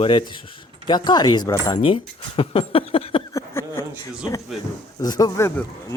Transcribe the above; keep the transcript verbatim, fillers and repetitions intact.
Говорити, що ж. Ти карієс, братан, ні? Він ще зуб вибив. Зуб вибив.